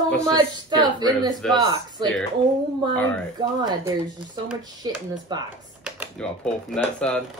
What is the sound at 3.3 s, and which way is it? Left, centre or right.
A woman's voice, centre.